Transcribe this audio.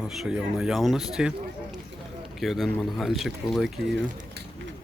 Що є в наявності. Такий один мангальчик великий є.